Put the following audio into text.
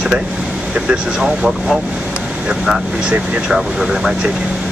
Today, if this is home, welcome home. If not, be safe in your travels wherever they might take you.